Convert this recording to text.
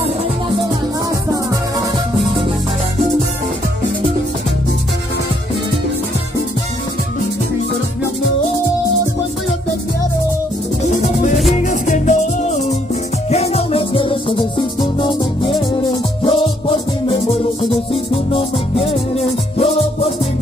Reina de la casa. Tú eres mi amor, cuando yo te quiero. No me digas que no me quieres, porque si tú no me quieres, yo por ti me muero. Porque si tú no me quieres, yo por ti.